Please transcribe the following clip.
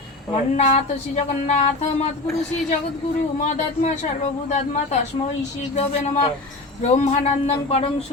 মন্নাথ শ্রী জগন্নাথ মদ্গুরু শ্রী জগদ্গুরু মদাত্মা সর্বভূতাত্মা তস্মৈ শ্রী গুরবে নমঃ। ব্রহ্মানন্দং পরং।